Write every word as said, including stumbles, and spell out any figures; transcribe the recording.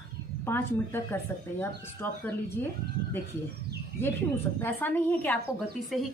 पाँच मिनट तक कर सकते हैं। आप स्टॉप कर लीजिए। देखिए ये भी हो सकता है, ऐसा नहीं है कि आपको गति से ही।